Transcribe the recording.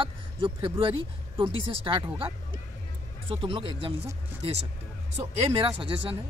जो फरवरी 20 से स्टार्ट होगा। सो तुम लोग एग्जामिनेशन दे सकते हो। सो ये मेरा सजेशन है।